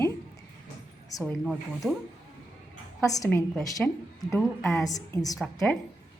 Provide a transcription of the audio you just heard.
So ಇಲ್ಲಿ ನೋಡ್ಬೋದು, first main question, do as instructed.